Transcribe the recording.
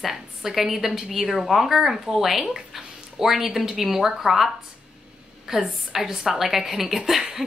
Sense. Like I need them to be either longer and full length, or I need them to be more cropped, because I just felt like I couldn't get the